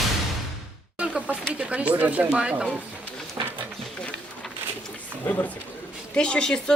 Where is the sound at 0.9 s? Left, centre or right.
Right.